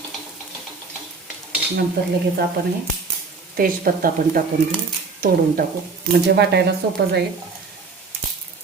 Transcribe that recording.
नंतर लगेच आपण हे तेजपत्ता पण टाकून घेऊ, तोडून टाकू, म्हणजे वाटायला सोपं जाईल.